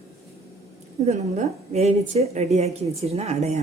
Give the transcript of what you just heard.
ഇത് നമ്മൾ വേവിച്ച് റെഡിയാക്കി വെച്ചിരുന്ന അടയാണ്.